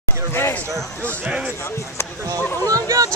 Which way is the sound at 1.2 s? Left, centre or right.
Right.